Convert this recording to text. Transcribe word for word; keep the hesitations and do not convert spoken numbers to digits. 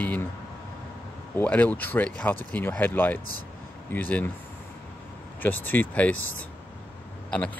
Or a little trick how to clean your headlights using just toothpaste and a